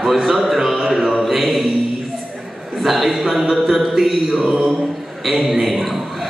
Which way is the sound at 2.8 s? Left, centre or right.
Centre.